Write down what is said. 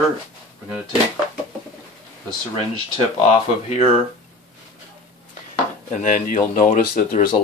We're going to take the syringe tip off of here, and then you'll notice that there's a